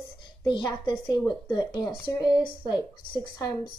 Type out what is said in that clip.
They have to say what the answer is, like 6 times.